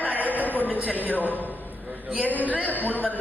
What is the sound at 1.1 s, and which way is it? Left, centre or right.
A man's voice, left.